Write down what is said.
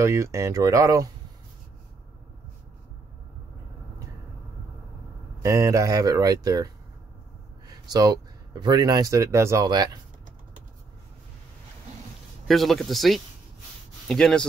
You Android Auto. And I have it right there. So pretty nice that it does all that. Here's a look at the seat. Again, this